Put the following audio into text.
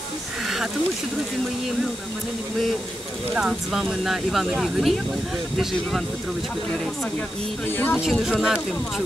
А тому що, друзі мої, ми тут з вами на Івановій горі, де жив Іван Петрович Котляревський, і, будучи нежонатим.